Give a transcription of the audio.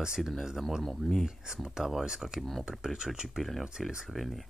2017, da moramo mi, smo ta vojska, ki bomo preprečili čipiranje v celi Sloveniji.